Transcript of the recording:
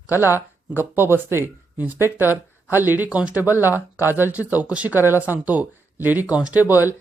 कला गप्प बसते. इन्स्पेक्टर हा लेडी कॉन्स्टेबलला काजलची चौकशी करायला सांगतो. Lady constable.